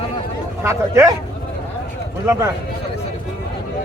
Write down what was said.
সাত কে বুঝলাম না।